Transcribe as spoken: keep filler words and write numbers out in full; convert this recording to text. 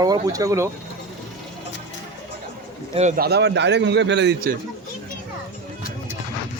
বড় বড় ফুচকাগুলো এ, দাদা আবার ডাইরেক্ট মুখে ফেলে দিচ্ছে।